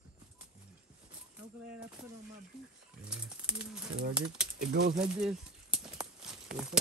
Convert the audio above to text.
I'm glad I put on my boots. Yeah. So it goes like this.